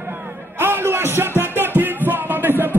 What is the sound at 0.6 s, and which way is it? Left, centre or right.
Music, right.